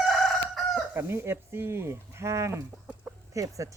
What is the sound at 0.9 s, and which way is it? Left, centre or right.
Speech, right.